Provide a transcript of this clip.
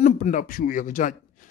Ym pyndap shuh ïa ka jait.